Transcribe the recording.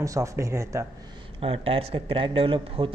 Soft नहीं रहता, tyres का क्रैक डेवलप होता।